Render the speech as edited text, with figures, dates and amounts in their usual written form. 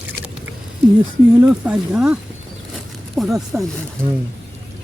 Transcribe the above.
GSP হলো 4 ধারা, potash 4 ধারা।